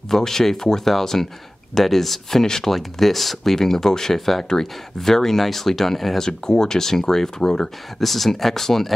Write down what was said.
Voce 4000 that is finished like this, leaving the Voce factory. Very nicely done, and it has a gorgeous engraved rotor. This is an excellent,